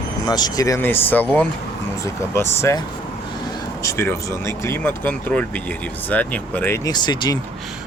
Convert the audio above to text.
У нас шкіряний салон, музика Bose, чотирьохзонний клімат-контроль, підігрів задніх, передніх сидінь.